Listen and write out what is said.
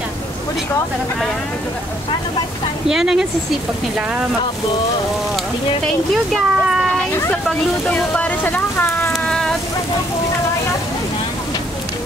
Yan ang sisipag nila magluto. Thank you guys sa pagluto mo para sa lahat.